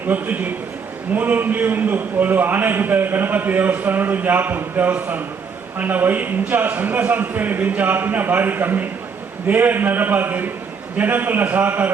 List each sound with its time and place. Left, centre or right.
0.1 s a man's voice: right